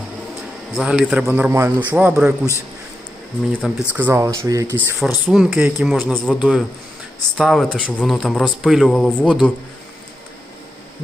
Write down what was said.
Взагалі треба нормальну швабру якусь. Мені там підсказали, що є якісь форсунки, які можна з водою ставити, щоб воно там розпилювало воду.